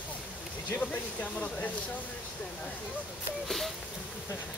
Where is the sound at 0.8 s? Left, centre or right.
Left.